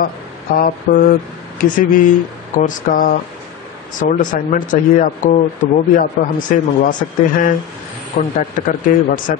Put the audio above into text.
आप किसी भी कोर्स का सोल्ड असाइनमेंट चाहिए आपको तो वो भी आप हमसे मंगवा सकते हैं कॉन्टैक्ट करके व्हाट्सएप।